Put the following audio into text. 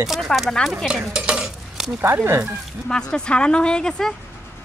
তুমি পারবে না, আমি কেটে দিচ্ছি। তুমি কাটবে? মাছটা ছাড়ানো হয়ে গেছে।